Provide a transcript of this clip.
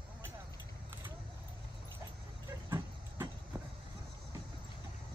(no speech)